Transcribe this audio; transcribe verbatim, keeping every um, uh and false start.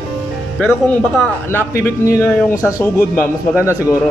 Pero kung baka na-activate niyo na yung sa Sugod, ma'am, mas maganda siguro.